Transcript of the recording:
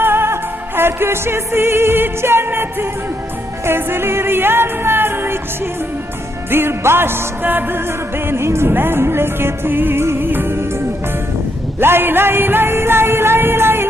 Her köşesi cennetin, ezilir yanar içim. Bir başkadır benim memleketim. Lay lay lay lay lay lay.